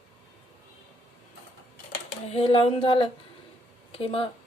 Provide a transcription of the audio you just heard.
हे लावून झालं की मग.